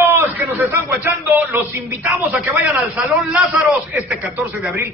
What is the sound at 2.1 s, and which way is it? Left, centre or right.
Speech, right.